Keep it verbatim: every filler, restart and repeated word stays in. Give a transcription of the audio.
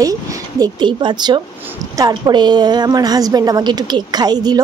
দেখতেই পাচ্ছ। তারপরে আমার হাজব্যান্ড আমাকে একটু কেক খাইয়ে দিল।